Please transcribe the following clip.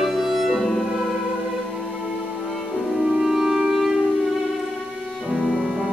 (no speech)